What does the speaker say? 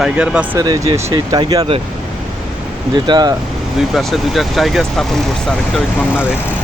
Tiger বাসের এই যে সেই টাইগার, যেটা দুই পাশে দুইটা টাইগার স্থাপন করছে, আরেকটা ওই কর্নারে।